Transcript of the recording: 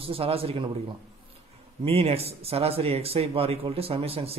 சராசரி கண்டுபிடிக்கலாம். மீன் எக்ஸ், சராசரி xi bar equal to summation.